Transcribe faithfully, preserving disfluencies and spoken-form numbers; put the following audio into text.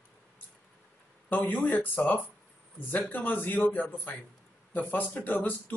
Now ux of z comma zero we have to find. The first term is two.